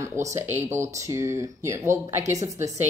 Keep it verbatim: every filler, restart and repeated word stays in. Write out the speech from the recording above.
I'm also able to, you know, well, I guess it's the same.